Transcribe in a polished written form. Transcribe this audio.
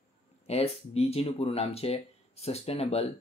એસડીજીનું પૂરું નામ છે સસ્ટેનેબલ.